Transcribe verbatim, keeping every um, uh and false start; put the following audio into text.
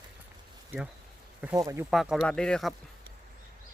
เดี๋ยว ไปพ้อกันอยู่ป่าเกาลัดได้เลยครับ